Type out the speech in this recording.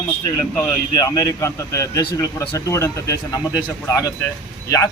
ಸಂಸ್ಥೆಗಳಂತ ಇದೆ, ಅಮೆರಿಕ ಅಂತ ದೇಶಗಳು ಕೂಡ ಸಡ್ಡುವಡಂಥ ದೇಶ ನಮ್ಮ ದೇಶ ಕೂಡ ಆಗತ್ತೆ. ಯಾಕೆ?